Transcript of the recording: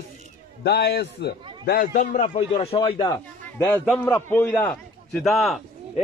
دا اس دا دمره پیدا شوی ده، دا دمره پوی ده چې دا.